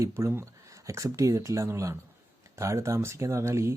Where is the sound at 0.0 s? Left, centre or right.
Right.